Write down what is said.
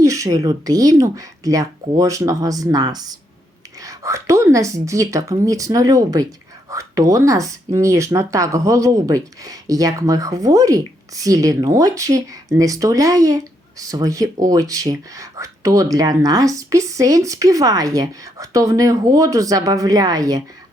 Людину для кожного з нас. Хто нас, діток, міцно любить, хто нас ніжно так голубить, як ми хворі, цілі ночі не стуляє свої очі, хто для нас пісень співає, хто в негоду забавляє.